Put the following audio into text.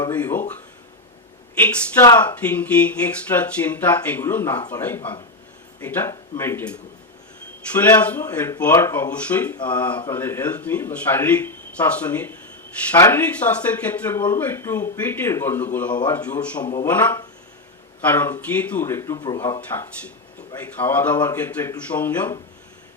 হোক, extra thinking, extra চিন্তা এগুলো না করাই ভালো, এটা মেনটেন করুন। চলে আসবো এরপর অবশ্যই আপনাদের হেলথ নিয়ে বা শারীরিক স্বাস্থ্য নিয়ে। শারীরিক স্বাস্থ্যের ক্ষেত্রে বলবো একটু পেটের গন্ডগোল হওয়ার জোর সম্ভাবনা, কারণ কেতুর একটু প্রভাব থাকছে। তো তাই খাওয়া দাওয়ার ক্ষেত্রে একটু সংযম।